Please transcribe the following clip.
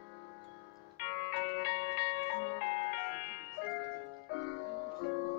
(no speech)